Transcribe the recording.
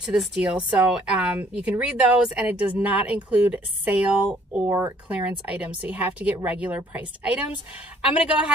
To this deal. So you can read those, and it does not include sale or clearance items. So you have to get regular priced items. I'm going to go ahead.